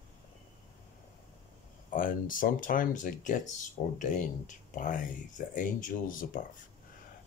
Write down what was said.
And sometimes it gets ordained by the angels above.